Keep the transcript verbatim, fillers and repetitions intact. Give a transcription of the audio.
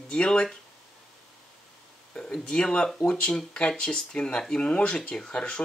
Делать дело очень качественно и можете хорошо.